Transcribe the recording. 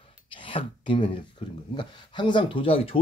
쫙 기면 이렇게 그린 거예요. 그러니까 항상 도자기.